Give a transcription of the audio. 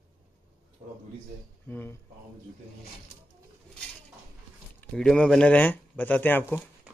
थोड़ा दूरी से, पाँव में जूते नहीं हैं। वीडियो में बने रहें, बताते हैं आपको।